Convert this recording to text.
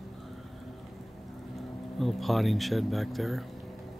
Little potting shed back there.